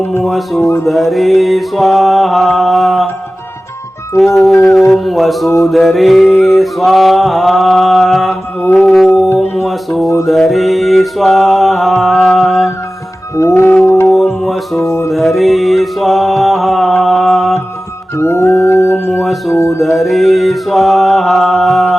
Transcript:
वसुधरे स्वाहा। ॐ वसुधरे स्वाहा। ॐ वसुधरे स्वाहा। ॐ वसुधरे स्वाहा। ॐ वसुधरे स्वाहा।